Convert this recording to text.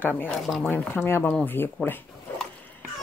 Kamera ban mwen, kamera ban mwen vye koulè.